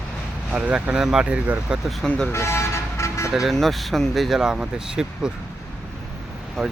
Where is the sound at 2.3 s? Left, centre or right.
Left.